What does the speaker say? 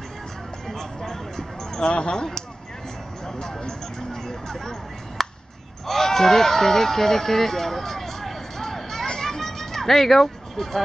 Uh-huh. Get it, get it, get it, get it. There you go.